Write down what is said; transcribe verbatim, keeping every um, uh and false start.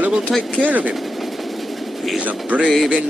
Will take care of him. He's a brave.